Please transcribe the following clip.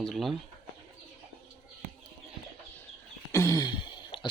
রহমতুল্লাহ।